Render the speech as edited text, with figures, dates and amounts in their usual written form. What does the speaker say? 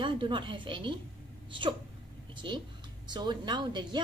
do not have any stroke. Okay, so now the ya.